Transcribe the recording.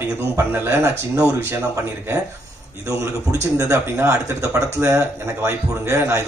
எதுவும் பண்ணலை, நான் சின்ன ஒரு விஷயம் தான் பண்ணியிருக்கேன். இது உங்களுக்கு பிடிச்சிருந்தது அப்படின்னா அடுத்தடுத்த படத்துல எனக்கு வாய்ப்பு கொடுங்க. நான்.